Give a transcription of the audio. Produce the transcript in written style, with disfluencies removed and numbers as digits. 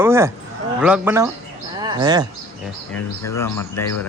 એવું હે, બ્લોગ બનાવો હે? એ છે તો અમાર ડ્રાઈવર.